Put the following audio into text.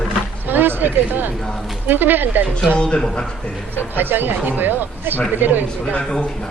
전 세계가 궁금해한다는 점, 誇張でもなくて、 과장이 아니고요. 사실 그대로입니다.